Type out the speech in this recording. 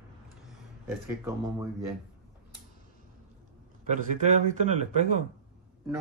Es que como muy bien. Pero si te has visto en el espejo. No.